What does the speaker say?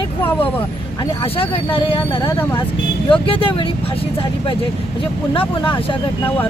व्हावं आणि अशा घडणाऱ्या या नराधमास योग्य त्यावेळी फाशी झाली पाहिजे, म्हणजे पुन्हा पुन्हा अशा घटना.